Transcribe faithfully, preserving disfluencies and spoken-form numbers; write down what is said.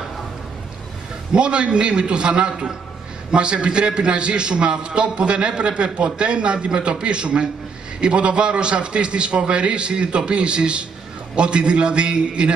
Μόνο η μνήμη του θανάτου μας επιτρέπει να ζήσουμε αυτό που δεν έπρεπε ποτέ να αντιμετωπίσουμε υπό το βάρος αυτής της φοβερής συνειδητοποίησης, ότι δηλαδή είναι